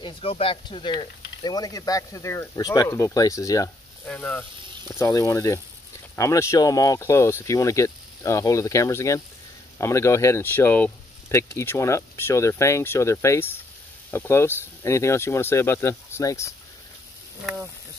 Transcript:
Is go back to their, they want to get back to their respectable places, yeah. And that's all they want to do. I'm going to show them all close. If you want to get hold of the cameras again, I'm going to go ahead and pick each one up, show their fangs, show their face up close. Anything else you want to say about the snakes? No, just